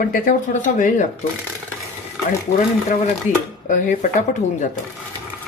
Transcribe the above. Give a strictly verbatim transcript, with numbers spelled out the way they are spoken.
पण त्याच्यावर थोडासा वेळ लागतो आणि पुरण यंत्रावर अगदी हे पटापट होऊन जातं.